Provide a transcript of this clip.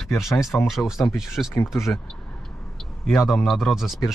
Pierwszeństwa muszę ustąpić wszystkim, którzy jadą na drodze z